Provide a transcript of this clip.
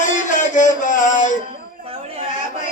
ग बाय.